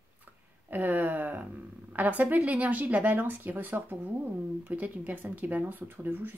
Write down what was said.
Alors, ça peut être l'énergie de la balance qui ressort pour vous, ou peut-être une personne qui balance autour de vous, je